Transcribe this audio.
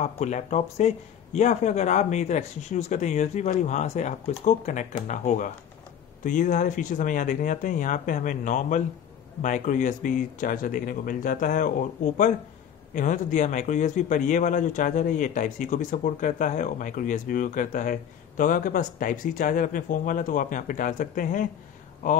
आपको लैपटॉप से या फिर अगर आप मेरी तरह एक्सटेंशन यूज़ करते हैं USB वाली, वहाँ से आपको इसको कनेक्ट करना होगा। तो ये सारे फीचर्स हमें यहाँ देखने जाते हैं। यहाँ पे हमें normal micro USB charger देखने को मिल जाता है और ऊपर इन्होंने तो दिया माइक्रो USB, पर ये वाला जो चार्जर है ये टाइप सी को भी सपोर्ट करता है और माइक्रो USB भी करता है। तो अगर आपके पास टाइप सी चार्जर अपने फ़ोन वाला तो वो आप यहाँ पे डाल सकते हैं। और